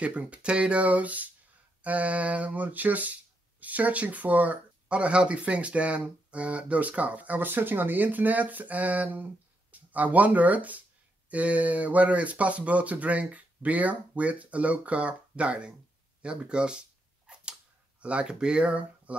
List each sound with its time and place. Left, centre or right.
0.0 s speech: right
7.3 s speech: right; by 16.8 s centre
18.0 s speech: right